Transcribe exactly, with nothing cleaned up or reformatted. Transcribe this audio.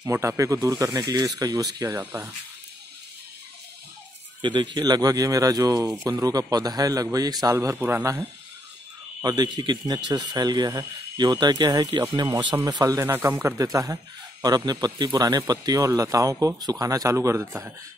मोटापे को दूर करने के लिए इसका यूज़ किया जाता है। ये देखिए, लगभग ये मेरा जो कुंदरू का पौधा है लगभग एक साल भर पुराना है और देखिए कितने अच्छे से फैल गया है। ये होता है क्या है कि अपने मौसम में फल देना कम कर देता है और अपने पत्ती, पुराने पत्तियों और लताओं को सुखाना चालू कर देता है।